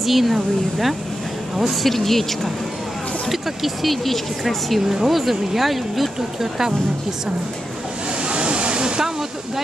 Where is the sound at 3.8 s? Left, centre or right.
Centre.